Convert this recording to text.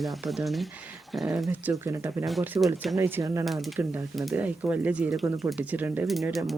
അപ്പോൾ അതാണ് വെച്ച് നോക്കണം കേട്ടോ. അപ്പോൾ ഞാൻ കുറച്ച് വെളിച്ചെണ്ണ ഒഴിച്ചുകൊണ്ടാണ് ആദ്യമൊക്കെ ഉണ്ടാക്കുന്നത്. അതിക്ക് വലിയ ജീരകം ഒന്ന് പൊട്ടിച്ചിട്ടുണ്ട്. പിന്നെ ഒരു